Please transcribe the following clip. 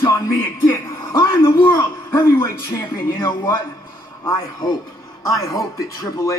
On me again. I am the world heavyweight champion. You know what? I hope that Triple